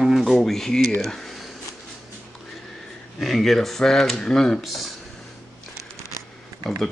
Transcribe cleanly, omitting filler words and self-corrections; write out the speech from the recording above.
I'm gonna go over here and get a fast glimpse of the